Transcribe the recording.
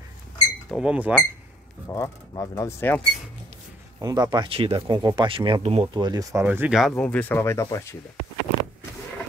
Então vamos lá. Ó, 9900. Vamos dar partida com o compartimento do motor ali, os faróis ligados. Vamos ver se ela vai dar partida.